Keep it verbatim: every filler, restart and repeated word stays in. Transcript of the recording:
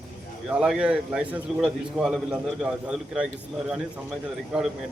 అలాగే లైసెన్స్లు కూడా తీసుకోవాలి. వీళ్ళందరికీ గదులు కిరాయికి ఇస్తున్నారు కానీ సంబంధించిన రికార్డు.